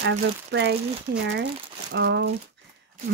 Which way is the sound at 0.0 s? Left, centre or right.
Right.